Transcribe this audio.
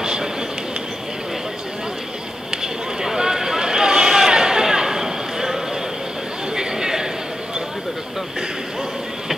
Пробита как танк.